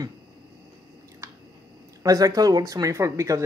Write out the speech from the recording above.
This actually works for me because